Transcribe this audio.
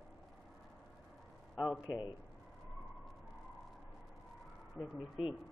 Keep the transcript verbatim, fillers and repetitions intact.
Okay. Let me see.